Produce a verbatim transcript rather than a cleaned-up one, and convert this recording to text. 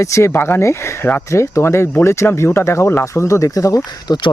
হচ্ছে বাগানে রাত্রে তোমাদের বলেছিলাম ভিউটা দেখাবো, লাস্ট পর্যন্ত দেখতে থাকো। তো চলো।